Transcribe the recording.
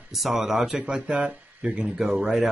a solid object like that, you're going to go right out.